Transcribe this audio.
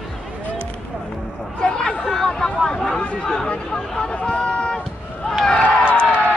C'è mai 54.